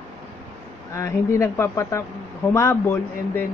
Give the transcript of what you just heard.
Hindi humabol and then.